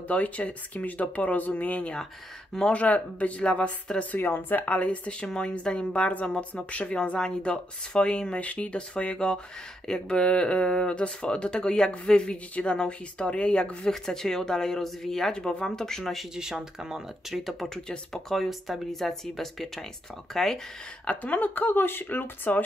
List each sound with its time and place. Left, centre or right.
0.1 s speech: left
4.2 s speech: left
4.6 s speech: left
6.7 s speech: left
7.2 s speech: centre
8.4 s speech: left
13.8 s speech: centre
16.0 s speech: centre
16.3 s speech: centre
17.3 s speech: centre
17.8 s speech: centre
18.3 s speech: centre
21.2 s speech: left